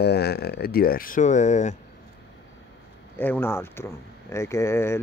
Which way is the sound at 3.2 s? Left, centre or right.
Centre.